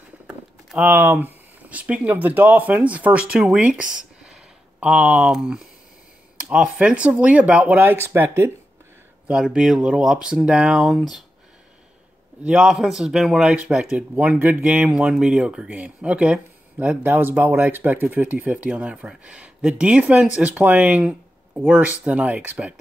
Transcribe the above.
Speaking of the Dolphins, first 2 weeks, offensively about what I expected. Thought it'd be a little ups and downs. The offense has been what I expected. One good game, one mediocre game. Okay, that was about what I expected, 50-50 on that front. The defense is playing worse than I expected.